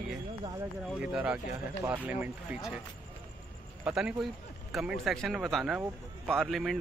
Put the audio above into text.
ये इधर आ गया है पार्लियामेंट पीछे, पता नहीं कोई कमेंट सेक्शन में बताना वो पार्लियामेंट।